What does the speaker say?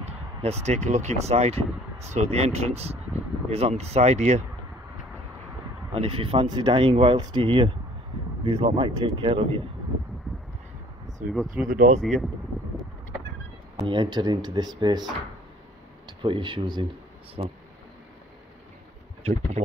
Let's take a look inside. So the entrance is on the side here, and if you fancy dying whilst you're here, these lot might take care of you. So we go through the doors here and you enter into this space to put your shoes in. So.